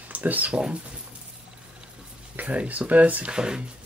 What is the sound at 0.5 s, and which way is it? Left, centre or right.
Speech, right.